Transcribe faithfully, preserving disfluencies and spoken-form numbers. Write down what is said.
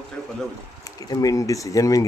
थंय फाल्यां वयता. कितें बीन डिसिजन बीन?